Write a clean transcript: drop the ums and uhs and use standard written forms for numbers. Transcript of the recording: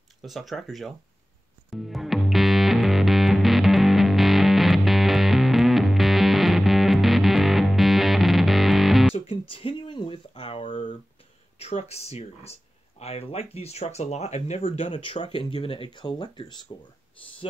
Let's talk tractors, y'all. So continuing with our truck series, I like these trucks a lot. I've never done a truck and given it a collector's score. So